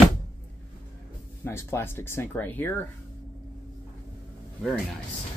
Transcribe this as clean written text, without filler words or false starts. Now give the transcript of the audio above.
Nice plastic sink right here. Very nice.